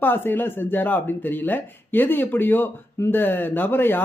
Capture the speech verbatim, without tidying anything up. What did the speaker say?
ஆசையில செஞ்சாரா அப்படின்னு தெரியல. எது எப்படியோ இந்த நபரை.